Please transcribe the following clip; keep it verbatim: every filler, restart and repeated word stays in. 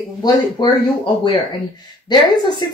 Were you aware? And there is a